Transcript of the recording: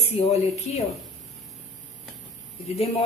Esse óleo aqui, ó, ele demora.